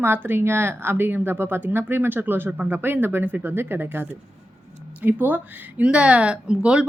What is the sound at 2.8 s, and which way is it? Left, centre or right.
A woman's voice, right.